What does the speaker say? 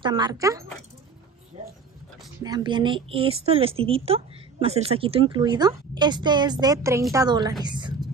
Esta marca. Vean, viene esto, el vestidito, más el saquito incluido. Este es de 30 dólares.